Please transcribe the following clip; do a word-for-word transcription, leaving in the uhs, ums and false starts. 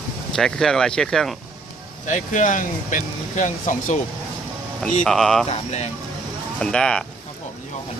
ใช้เครื่องอะไรเชื่อเครื่อง ใช้เครื่องเป็นเครื่องสองสูบ อ๋อ ยี่สิบสามแรง ฮอนด้า ครับผมยี่ห้อฮอน